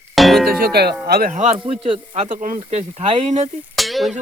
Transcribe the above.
હું તો શું કહે, હવે હવાર પૂછ્યો, આ તો કોણ કે થાય નથી.